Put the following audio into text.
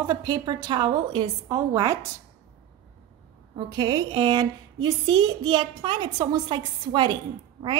The paper towel is all wet. Okay, and you see the eggplant, it's almost like sweating, right?